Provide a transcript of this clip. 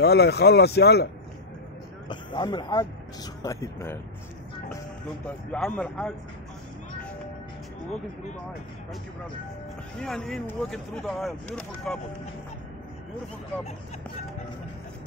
يلا يخلص يلا يا عم الحاج. Just wait, man. Don't touch. يا عم الحاج. We're walking through the aisle. Thank you, brother. Me and Ian, we're walking through the aisle. Beautiful couple. Beautiful couple.